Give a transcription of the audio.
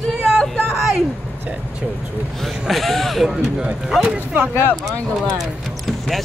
Outside. I just fuck up. I ain't gonna lie.